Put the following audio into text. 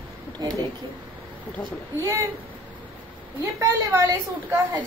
ये देखिए, ये पहले वाले सूट का है।